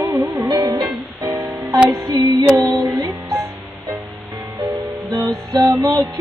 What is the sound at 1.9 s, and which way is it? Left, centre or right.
Female singing, right.